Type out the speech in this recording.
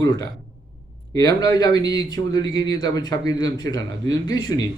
পুরোটা। এরম নয় যে আমি নিজে ইচ্ছে মতো লিখে নিয়ে তারপর ছাপিয়ে দিলাম, সেটা না, দুজনকেই শুনিয়েছি।